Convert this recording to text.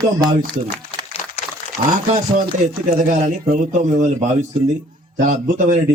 భావిస్తుంది. ఆకాశం అంతా ఎత్తుకు ఎదగాలని ప్రభుత్వం మిమ్మల్ని భావిస్తుంది. చాలా అద్భుతమైన.